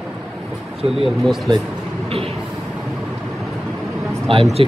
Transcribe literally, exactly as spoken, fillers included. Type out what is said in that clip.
Actually, almost like I'm checking.